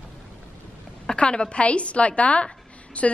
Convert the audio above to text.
A kind of a paste like that. So